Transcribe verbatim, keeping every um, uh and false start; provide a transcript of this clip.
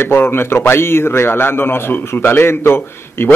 Por nuestro país, regalándonos su, su talento. Y bueno,